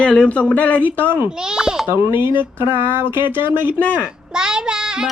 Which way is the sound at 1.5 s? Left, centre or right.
Centre.